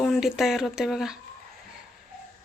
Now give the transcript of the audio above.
उंडी तयार होते बघा.